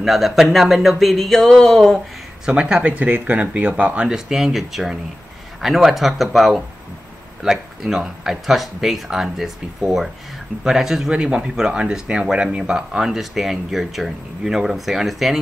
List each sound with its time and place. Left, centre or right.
0.0 s speech: centre
2.4 s speech: centre